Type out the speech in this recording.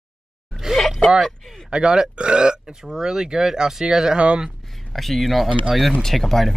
All right, I got it. It's really good. I'll see you guys at home. Actually, you know, I'll even take a bite of